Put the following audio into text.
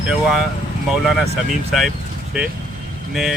એવા મૌલાના સમીમ સાહેબ છે ને.